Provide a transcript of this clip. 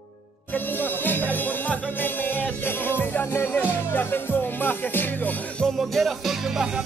Que tú no entiendes el formato MMS. Mira, nene, ya tengo más estilo. Como quieras, soy baja.